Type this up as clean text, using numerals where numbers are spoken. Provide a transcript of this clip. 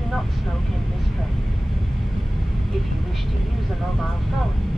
Do not smoke in this train. If you wish to use a mobile phone,